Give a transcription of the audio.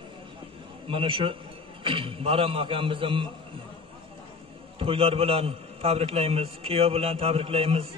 Mana shu Bahrom akamizni to'ylar bilan tabriklaymiz, kuyov bilan tabriklaymiz.